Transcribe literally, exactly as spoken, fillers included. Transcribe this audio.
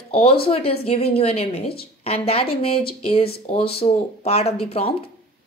Also, it is giving you an image, and that image is also part of the prompt.